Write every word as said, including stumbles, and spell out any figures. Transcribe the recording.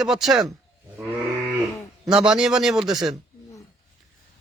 পাচ্ছেন না বানিয়ে বানিয়ে বলতেছেন?